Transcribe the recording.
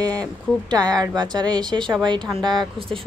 খুব টায়ার্ড বাচ্চারা, এসে সবাই ঠান্ডা খুঁজতে।